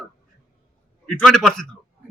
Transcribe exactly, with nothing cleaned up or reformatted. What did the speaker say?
ఇటువంటి పరిస్థితులు.